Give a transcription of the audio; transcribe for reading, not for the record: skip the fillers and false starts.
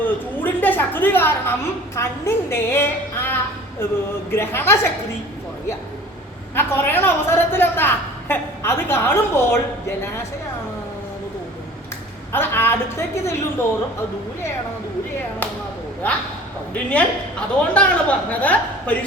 ചൂടിന്റെ ശക്തി കാരണം കണ്ണിന്റെ ആ ഗ്രഹണശക്തി കുറയുക. ആ കുറയണ അവസരത്തിൽ എന്താ, അത് കാണുമ്പോൾ ജലാശയാണെന്ന് തോന്നുന്നു. അത് അടുത്തേക്ക് ചെല്ലും തോറും അത് ദൂരെയാണോ ദൂരെയാണോ എന്നാ തോന്നുക. കൗണ്ഡിന്യൻ അതുകൊണ്ടാണ് പറഞ്ഞത്.